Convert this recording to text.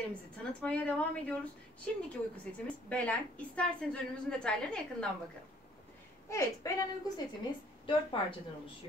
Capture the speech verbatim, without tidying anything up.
Tanıtmaya devam ediyoruz. Şimdiki uyku setimiz Belen. İsterseniz ürünümüzün detaylarına yakından bakalım. Evet, Belen uyku setimiz dört parçadan oluşuyor.